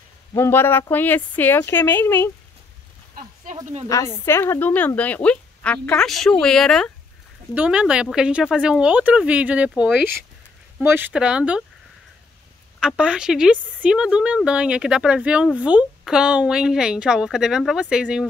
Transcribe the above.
Vambora lá conhecer o que mesmo, hein? A Serra do Mendanha. A Serra do Mendanha. Ui, a Cachoeira do Mendanha, porque a gente vai fazer um outro vídeo depois mostrando a parte de cima do Mendanha, que dá pra ver um vulcão, hein, gente? Ó, vou ficar devendo pra vocês, hein? Um